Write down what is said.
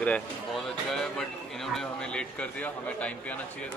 रहा है? बहुत अच्छा है, बट इन्होंने हमें लेट कर दिया, हमें टाइम पे आना चाहिए था।